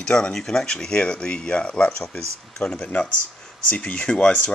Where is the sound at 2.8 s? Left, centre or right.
Left.